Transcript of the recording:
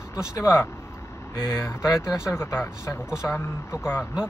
としては、働いてらっしゃる方、実際にお子さんとかの